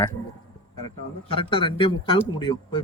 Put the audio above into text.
கரெக்டாக வந்து கரெக்டாக 2:45க்கு முடியும். போய்.